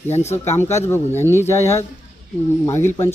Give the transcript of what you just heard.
यांचं कामकाज बघून, यांनी ज्या ह्या मागील पंच.